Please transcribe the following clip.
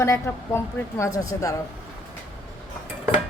একটা পমফ্রেট মাছ আছে, দাঁড়াও।